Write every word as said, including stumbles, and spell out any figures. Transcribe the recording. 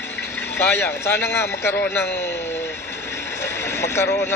Sayang. Sana nga magkaroon ng magkaroon.